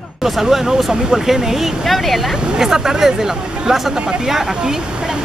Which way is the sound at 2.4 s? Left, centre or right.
Right.